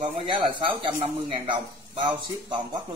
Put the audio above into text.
Con có giá là 650.000 đồng, bao ship toàn quốc luôn.